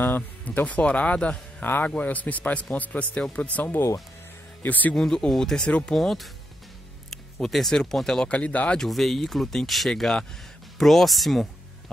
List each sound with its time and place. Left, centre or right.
0.0 s speech: left
1.6 s speech: left
4.9 s speech: centre
5.7 s speech: left
5.9 s speech: centre
8.3 s speech: left
8.7 s speech: centre